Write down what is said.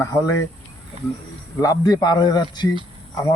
হলে লাফ দিয়ে পার হয়ে যাচ্ছি। আমার।